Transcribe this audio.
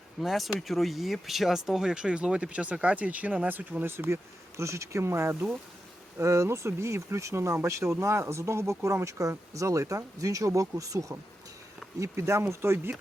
Несуть рої під час того, якщо їх зловити під час акації, чи нанесуть вони собі трошечки меду. Ну, собі і включно нам. Бачите, з одного боку рамочка залита, з іншого боку сухо. І підемо в той бік.